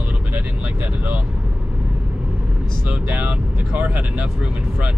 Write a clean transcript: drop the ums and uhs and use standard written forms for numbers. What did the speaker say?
A little bit. I didn't like that at all. It slowed down. The car had enough room in front.